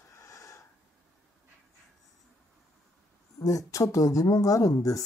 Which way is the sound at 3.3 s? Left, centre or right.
Left.